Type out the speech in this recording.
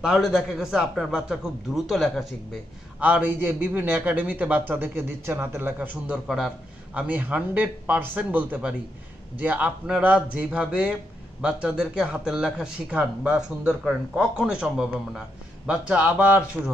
তাহলে দেখা গেছে আপনার বাচ্চা খুব দ্রুত লেখা শিখবে। আর এই যে বিভিন্ন একাডেমিতে বাচ্চাদেরকে দিচ্ছেন হাতের লেখা সুন্দর করার, আমি 100% বলতে পারি যে আপনারা যেভাবে বাচ্চাদেরকে হাতের লেখা শিখান বা সুন্দর করেন, কখনোই সম্ভব হবে না, বাচ্চা আবার শুরু।